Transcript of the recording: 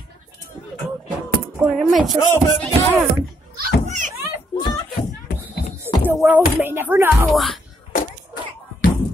Boy, I might just upside down. The world may never know.